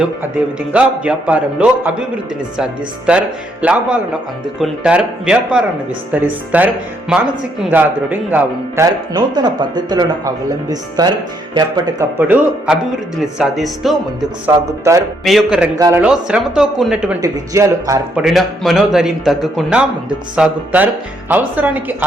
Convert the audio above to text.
అదేవిధంగా వ్యాపారంలో అభివృద్ధిని సాధిస్తారు, లాభాలను అందుకుంటారు, వ్యాపారాన్ని విస్తరిస్తారు, మానసికంగా దృఢంగా ఉంటారు, నూతన పద్ధతులను అవలంబిస్తారు, ఎప్పటికప్పుడు అభివృద్ధిని సాధిస్తూ ముందుకు సాగుతారు. మీ యొక్క రంగాలలో శ్రమతో కూడినటువంటి విజయాలు ఏర్పడిన మనోధైర్యం తగ్గకుండా ముందుకు సాగుతారు. అవసరానికి.